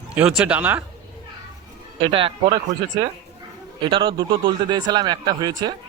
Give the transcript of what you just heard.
এ হচ্ছে ডানা, এটা এক পরে খসেছে। এটারও দুটো তুলতে দিয়েছিলাম, একটা হয়েছে।